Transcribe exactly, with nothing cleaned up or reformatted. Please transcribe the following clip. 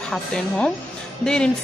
حاطينهم دايرين.